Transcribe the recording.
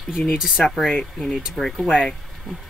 You need to separate. You need to break away.